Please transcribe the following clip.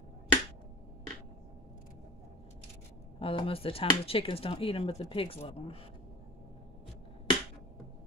Although most of the time the chickens don't eat them, but the pigs love them.